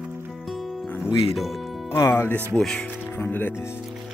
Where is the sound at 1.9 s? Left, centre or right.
Left.